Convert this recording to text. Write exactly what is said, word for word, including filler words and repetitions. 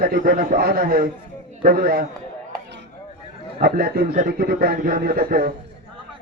साठी bonus on आहे. बघूया आपल्या टीमसाठी किती पॉईंट घेऊन येत तो.